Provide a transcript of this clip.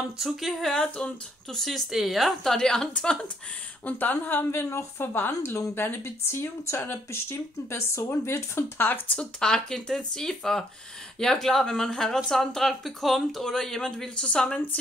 Zugehört und du siehst eh, ja, da die Antwort. Und dann haben wir noch Verwandlung. Deine Beziehung zu einer bestimmten Person wird von Tag zu Tag intensiver. Ja klar, wenn man einen Heiratsantrag bekommt oder jemand will zusammenziehen.